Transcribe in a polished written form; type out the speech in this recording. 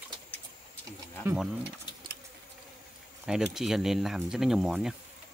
Món này được chị Hiền lên làm rất là nhiều món nhá.